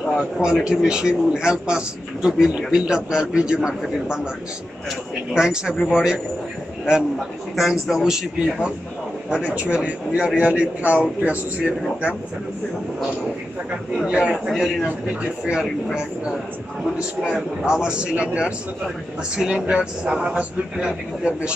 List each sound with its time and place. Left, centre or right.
0.2 s a man's voice: centre
5.3 s a man's voice: centre
7.5 s a man's voice: centre; by 11.3 s right
14.0 s a man's voice: centre
17.2 s a man's voice: centre